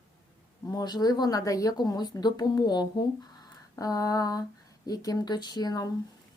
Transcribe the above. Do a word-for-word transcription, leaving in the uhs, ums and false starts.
Можливо, надає комусь допомогу а, яким-то чином.